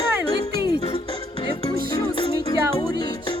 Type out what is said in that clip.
Хай летить, не впущу сміття у річку.